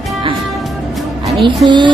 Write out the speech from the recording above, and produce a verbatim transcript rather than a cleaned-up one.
อ่ะ อันนี้คือ